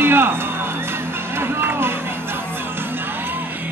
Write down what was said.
Eso.